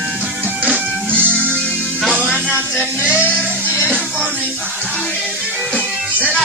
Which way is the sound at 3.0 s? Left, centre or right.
Right.